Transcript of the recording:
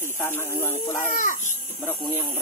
Isan nak nganyuang pulai baru kuning.